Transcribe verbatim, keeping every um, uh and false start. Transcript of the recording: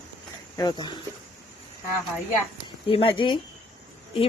हे बघा. हा हा या. ही माझी ही.